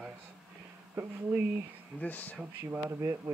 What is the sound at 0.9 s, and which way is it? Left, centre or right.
Speech, right.